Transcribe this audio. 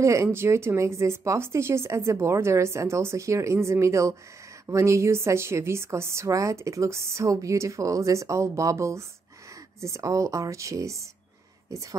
Enjoy to make these puff stitches at the borders and also here in the middle. When you use such a viscose thread, it looks so beautiful. There's all bubbles, there's all arches. It's